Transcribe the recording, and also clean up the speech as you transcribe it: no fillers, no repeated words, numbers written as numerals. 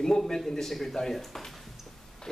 Movement in the Secretariat.